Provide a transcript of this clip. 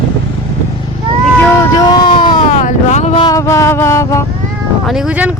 এদিকেও জল, বাহ বাহ বাহ বাহ বাহ। অনেক উজান।